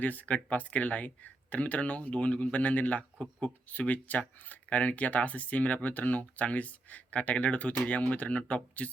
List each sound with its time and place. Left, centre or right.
0.0 s speech: left